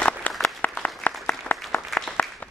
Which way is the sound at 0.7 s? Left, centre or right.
Centre.